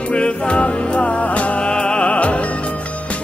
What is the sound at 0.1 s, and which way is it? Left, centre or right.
Music, left.